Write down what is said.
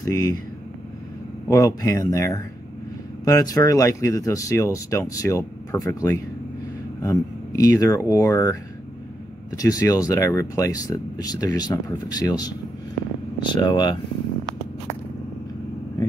The oil pan there, but it's very likely that those seals don't seal perfectly. Either or the two seals that I replaced, they're just not perfect seals. So there